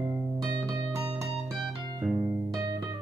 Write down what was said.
(no speech)